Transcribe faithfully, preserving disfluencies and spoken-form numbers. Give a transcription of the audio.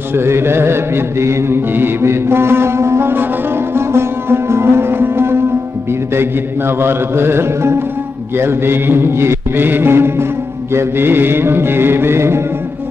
Söyle bildiğin gibi. Bir de gitme vardır geldiğin gibi, geldiğin gibi.